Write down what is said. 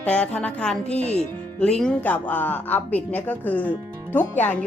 แต่ธนาคารที่ลิงก์กับUpbit เนี่ยก็คือทุกอย่างอยู่